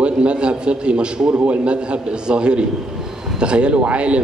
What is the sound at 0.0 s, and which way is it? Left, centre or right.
A man's voice, right.